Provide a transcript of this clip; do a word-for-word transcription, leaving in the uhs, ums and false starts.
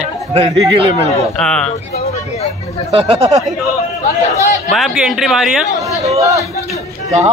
Ready के लिए मिल गया। हाँ भाई, आपकी एंट्री भारी है। कहाँ?